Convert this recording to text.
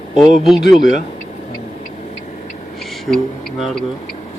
O buldu yolu ya. Şu nerede o?